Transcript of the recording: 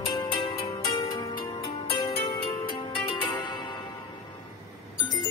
(no speech)